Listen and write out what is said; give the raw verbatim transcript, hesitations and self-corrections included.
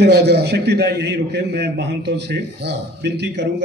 राजा। शक्तिदाई यहीं रुके, मैं महंतों से हाँ। विनती करूंगा।